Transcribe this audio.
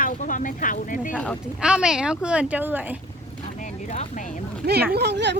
าก็ว่าแม่เฒ่าแน่ติ แม่เฒ่าติอ้าวแม่เฮาคือเอิ้นเจ้าเอื้อย เอาแม่นอยู่ดอกแม่มึง แม่มึงห้องเอื้อย